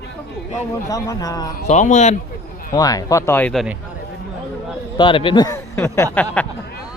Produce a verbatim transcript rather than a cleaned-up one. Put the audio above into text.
สองหมื่นสามพันห้า สองหมื่นห่วยพ่อต่อยตัวนี้ ต่อได้เป็น